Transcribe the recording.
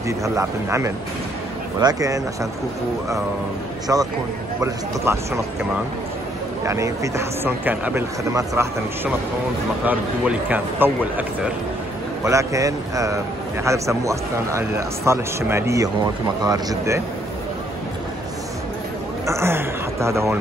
جديد هلا عم تنعمل، ولكن عشان تشوفوا ان شاء الله تكون بلشت تطلع الشنط كمان. يعني في تحسن، كان قبل الخدمات صراحة الشنط هون في المطار الدولي كان تطول أكثر، ولكن يعني هذا بسموه أصلا الصاله الشمالية هون في مطار جده. حتى هذا هون.